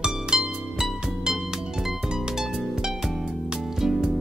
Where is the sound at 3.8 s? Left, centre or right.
Centre.